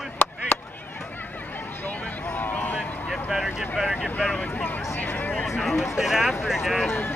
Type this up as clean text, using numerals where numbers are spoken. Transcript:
Hey, Golden, get better, get better, get better. Let's keep this season rolling now. Let's get after it, guys.